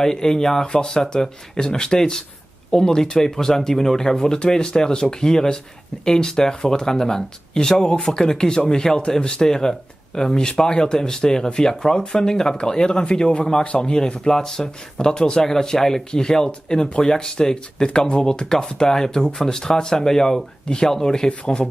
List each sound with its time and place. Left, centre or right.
0.0 s speech: left
21.3 s speech: left